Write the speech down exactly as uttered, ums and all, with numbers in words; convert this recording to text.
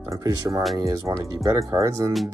I'm pretty sure Marnie is one of the better cards, and